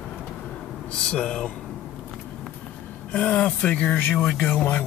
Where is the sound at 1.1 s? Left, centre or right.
Centre.